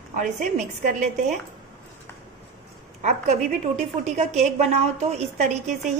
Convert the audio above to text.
और इसे मिक्स कर लेते हैं। आप कभी भी टूटी फूटी का केक बनाओ तो इस तरीके से ही।